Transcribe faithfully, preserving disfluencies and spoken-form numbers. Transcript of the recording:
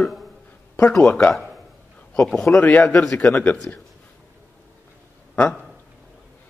پټ وکا، خو په خوله ریا ګرځي که نه ګرځي؟ ها؟